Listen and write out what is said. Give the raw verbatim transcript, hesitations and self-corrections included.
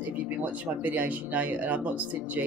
If you've been watching my videos, you know, and I'm not stingy.